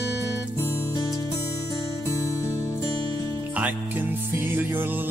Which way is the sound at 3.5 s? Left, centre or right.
Right.